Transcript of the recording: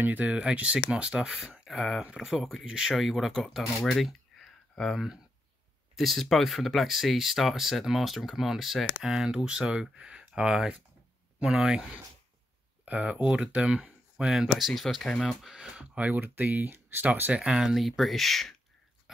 You the Age of Sigmar stuff, but I thought I'd quickly just show you what I've got done already. This is both from the Black Sea starter set, the Master and Commander set, and also when I ordered them, when Black Seas first came out, I ordered the starter set and the British